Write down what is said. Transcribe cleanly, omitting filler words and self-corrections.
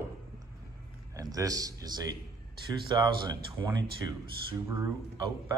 And this is a 2022 Subaru Outback.